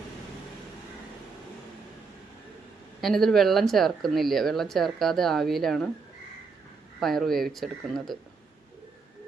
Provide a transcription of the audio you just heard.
ഞാനിതിൽ വെള്ളം ചേർക്കുന്നില്ല. വെള്ളം ചേർക്കാതെ ആവിയിലാണ് പയർ വേവിച്ചെടുക്കുന്നത്.